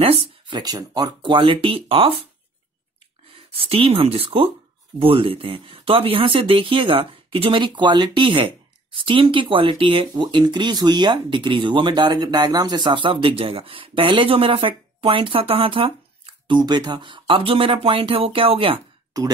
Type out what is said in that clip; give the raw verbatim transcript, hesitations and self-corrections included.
Fraction और quality of steam हम जिसको बोल देते हैं। तो आप यहां से देखिएगा कि जो मेरी क्वालिटी है, स्टीम की क्वालिटी है, वो इंक्रीज हुई या डिक्रीज हुई, वो हमें डायग्राम से साफ साफ दिख जाएगा। पहले जो मेरा पॉइंट था कहां था, टू पे था। अब जो मेरा पॉइंट है वो क्या हो गया, टू।